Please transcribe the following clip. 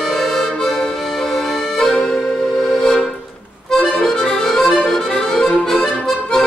(no speech)